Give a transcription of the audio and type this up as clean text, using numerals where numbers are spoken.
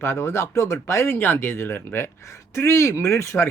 அதை வந்து அக்டோபர் 15ஆம் தேதியிலிருந்து 3 மினிட்ஸ் வரைக்கும்.